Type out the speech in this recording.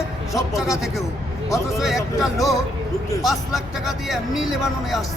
সব জায়গা থেকেও। অথচ একটা লোক 5 লাখ টাকা দিয়ে এমনি লেবাননে আসছে।